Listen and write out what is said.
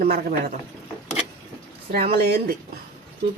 మరగబెడదాం. శ్రమ లేనిది.